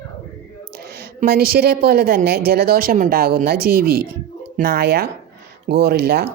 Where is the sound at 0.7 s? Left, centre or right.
Right.